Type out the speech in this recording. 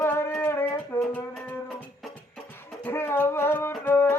అని అడిగేటోళ్ళు లేరు. అవ్వ ఉన్నవా?